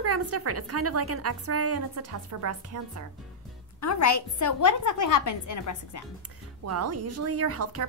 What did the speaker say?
Mammogram is different. It's kind of like an x-ray, and it's a test for breast cancer. All right, so what exactly happens in a breast exam? Well, usually your healthcare